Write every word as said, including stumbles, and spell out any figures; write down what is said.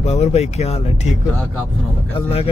बाबर भाई, क्या हाल है? ठीक हो? आप सुनाओ। अल्लाह का।